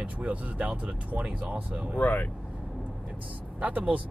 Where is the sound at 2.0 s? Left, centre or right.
Left.